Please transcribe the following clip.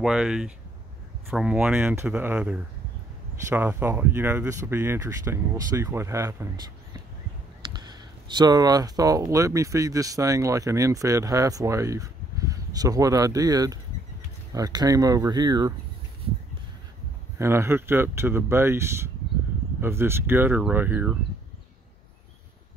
Way from one end to the other. So I thought, you know, this will be interesting. We'll see what happens. So I thought, let me feed this thing like an end-fed half wave. So what I did, I came over here and I hooked up to the base of this gutter right here.